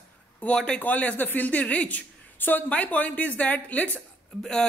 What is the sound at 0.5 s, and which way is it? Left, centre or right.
Speech, centre.